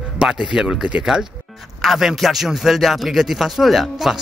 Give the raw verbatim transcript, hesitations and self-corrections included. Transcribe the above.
Bate fierul cât e cald. Avem chiar și un fel de a pregăti fasolea.